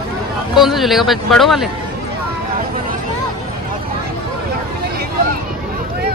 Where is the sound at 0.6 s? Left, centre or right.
Centre.